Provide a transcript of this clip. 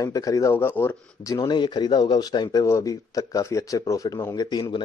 पे खरीदा होगा और जिन्होंने ये खरीदा होगा उस टाइम पे वो अभी तक काफ़ी अच्छे प्रॉफिट में होंगे, 3 गुना।